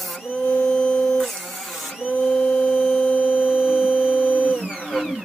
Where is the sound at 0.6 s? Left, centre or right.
Centre.